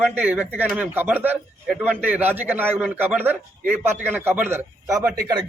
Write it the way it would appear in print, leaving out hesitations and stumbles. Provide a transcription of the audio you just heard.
ఎటువంటి వ్యక్తికైనా మేము కబడ్దార్, ఎటువంటి రాజకీయ నాయకులను కబడ్దార్, ఏ పార్టీకైనా కబడ్దార్. కాబట్టి ఇక్కడ.